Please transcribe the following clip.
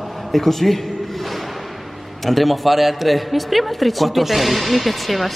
E così andremo a fare altre Mi esprimo il tricipite che mi piaceva.